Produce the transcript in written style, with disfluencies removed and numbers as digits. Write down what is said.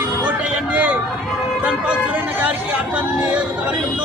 ఓటేయండి. ధన్పాల్ సూరన్న గారికి అర్బన్ నియోజకవర్గంలో.